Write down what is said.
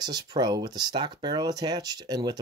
Pro with the stock barrel attached and with the